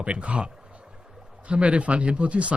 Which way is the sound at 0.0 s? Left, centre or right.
Right.